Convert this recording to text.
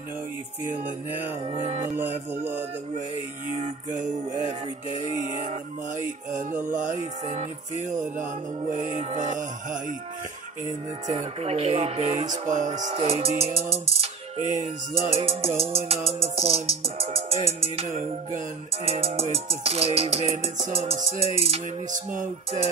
Know you feel it now when the level of the way you go every day in the might of the life, and you feel it on the wave of height in the Tampa Bay Baseball Stadium is like going on the fun and you know gun in with the flavor. And some say when you smoke that.